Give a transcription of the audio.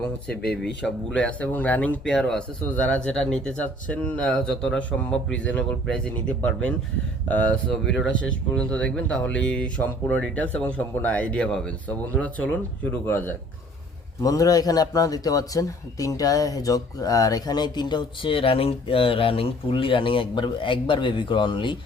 হচ্ছে বেবি সবগুলো আছে এবং রানিং পেয়ারও আছে। সো যারা যেটা নিতে চাচ্ছেন যতটা সম্ভব রিজনেবল প্রাইসে নিতে পারবেন। সো ভিডিওটা শেষ পর্যন্ত দেখবেন, তাহলেই সম্পূর্ণ ডিটেলস এবং সম্পূর্ণ আইডিয়া পাবেন। সো বন্ধুরা, চলুন শুরু করা যাক। বন্ধুরা, এখানে আপনারা দেখতে পাচ্ছেন তিনটা হেজহগ, আর এখানে তিনটা হচ্ছে running, fully running, একবার একবার বেবি করে অনলি।